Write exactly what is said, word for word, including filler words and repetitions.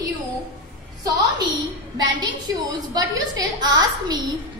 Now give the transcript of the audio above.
You saw me mending shoes, but you still ask me.